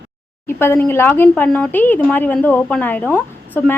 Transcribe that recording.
இப்போ அதை நீங்கள் லாகின் பண்ணோட்டி இது மாதிரி வந்து ஓப்பன் ஆகிடும். ஸோ.